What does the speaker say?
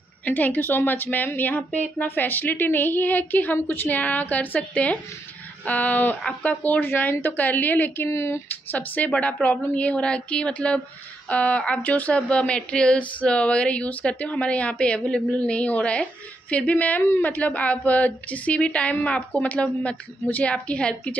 And thank you so much ma'am. यहाँ पे इतना फैसिलिटी नहीं है कि हम कुछ नया कर सकते हैं। आपका कोर्स ज्वाइन तो कर लिए, लेकिन सबसे बड़ा प्रॉब्लम ये हो रहा है कि मतलब आप जो सब मटेरियल्स वगैरह यूज़ करते हो, हमारे यहाँ पे अवेलेबल नहीं हो रहा है। फिर भी मैम, मतलब आप किसी भी टाइम आपको मतलब मुझे आपकी हेल्प की।